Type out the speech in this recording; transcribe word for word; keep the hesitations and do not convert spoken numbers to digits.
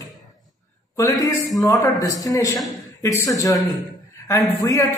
Quality is not a destination, it's a journey. And we at